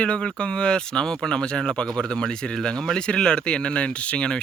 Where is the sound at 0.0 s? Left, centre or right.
Left.